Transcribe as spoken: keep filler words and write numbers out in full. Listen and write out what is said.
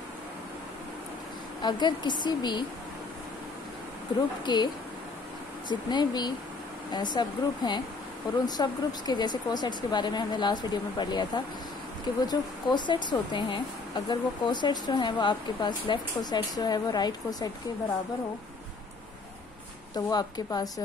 अगर किसी भी ग्रुप के जितने भी सब ग्रुप हैं और उन सब ग्रुप्स के, जैसे कोसेट्स के बारे में हमने लास्ट वीडियो में पढ़ लिया था कि वो जो कोसेट्स होते हैं, अगर वो कोसेट्स जो हैं वो आपके पास लेफ्ट कोसेट्स जो है वो राइट कोसेट के बराबर हो तो वो आपके पास।